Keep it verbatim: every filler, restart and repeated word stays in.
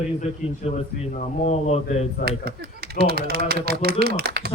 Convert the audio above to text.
Закінчилась війна. Молодець, зайка. Добре, давайте поаплодуємо.